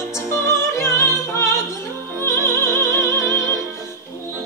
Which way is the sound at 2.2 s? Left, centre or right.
Left.